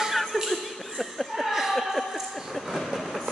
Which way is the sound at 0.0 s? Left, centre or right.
Centre.